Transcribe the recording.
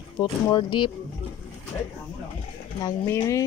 Put more deep. Nagmi.